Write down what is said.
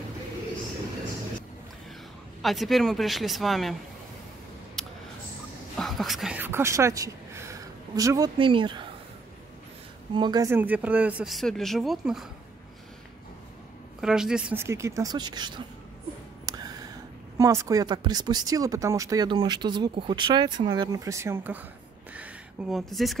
А теперь мы пришли с вами, как сказать, в кошачий, в животный мир. В магазин, где продается все для животных. Рождественские какие-то носочки, что ли? Маску я так приспустила, потому что я думаю, что звук ухудшается, наверное, при съемках. Вот. Здесь,